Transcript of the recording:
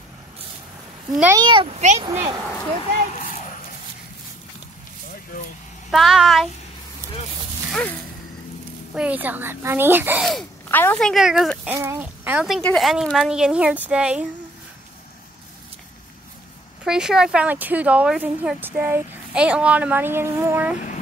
None of your business, stupid. Bye, girls. Bye. Where is all that money? I don't think there's any money in here today. Pretty sure I found like $2 in here today. Ain't a lot of money anymore.